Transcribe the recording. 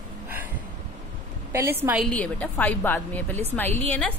पहले स्माइली है बेटा, 5 बाद में है, पहले स्माइली है ना।